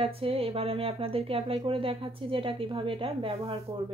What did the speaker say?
আছে, এবার আমি আপনাদেরকে অ্যাপ্লাই করে দেখাচ্ছি যে এটা কিভাবে এটা ব্যবহার করবে।